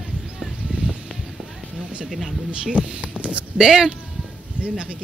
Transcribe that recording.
Ano ko sa tinago ni Shi? There. Ayun, nakikita.